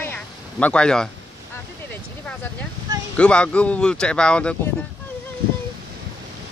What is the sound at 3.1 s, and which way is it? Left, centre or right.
Speech, centre.